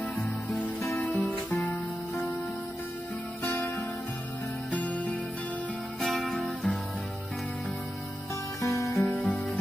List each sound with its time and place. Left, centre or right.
0.9 s music: left
3.4 s music: left
5.9 s music: centre
8.5 s music: left
9.0 s music: left